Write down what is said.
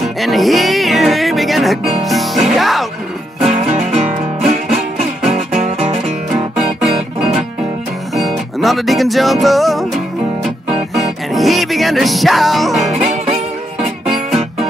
And he began to shout. Another deacon jumped up and he began to shout.